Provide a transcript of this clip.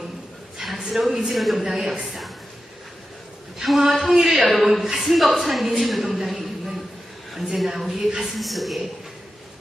자랑스러운 민주노동당의 역사, 평화와 통일을 열어온 가슴 벅찬 민주노동당의 이름은 언제나 우리의 가슴 속에.